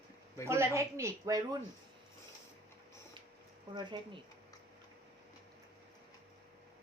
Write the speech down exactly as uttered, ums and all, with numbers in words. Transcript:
วัยรุ่น คนละเทคนิควัยรุ่น คนละเทคนิค